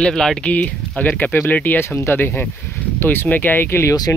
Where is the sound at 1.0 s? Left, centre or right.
Left.